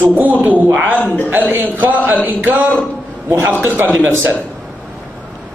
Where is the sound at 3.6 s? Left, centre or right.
Right.